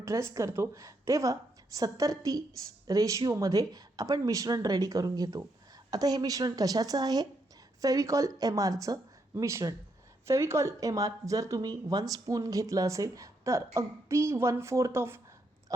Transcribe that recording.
Trace करतो तेव्हा 70-30 रेशिओमध्ये आपण मिश्रण रेडी करून घेतो. आता हे मिश्रण कशाचं आहे? फेविकॉल MRचं मिश्रण. फेविकॉल MR जर तुम्ही 1 स्पून घेतलं असेल तर अगदी 1/4 ऑफ.